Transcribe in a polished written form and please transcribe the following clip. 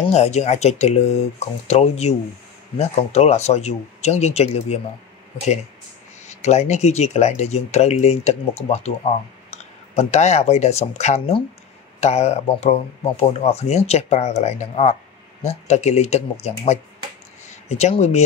យើងអាចចុចទៅលើ Control U ណា Control អក្សរ U អញ្ចឹងយើងចុចលើវាមក។ OK នេះកន្លែងនេះគឺជាកន្លែងដែលយើងត្រូវលេងទឹកមុខរបស់តួអង្គប៉ុន្តែអ្វីដែលសំខាន់នោះតើបងប្អូនទាំងអស់គ្នាចេះប្រើកន្លែងហ្នឹងអត់ណាតើគេលេងទឹកមុខយ៉ាងម៉េចអញ្ចឹងវាមាន។